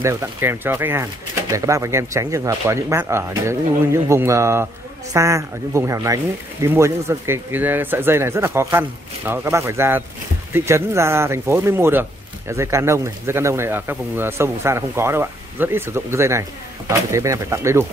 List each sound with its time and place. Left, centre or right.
0.0 s speech: centre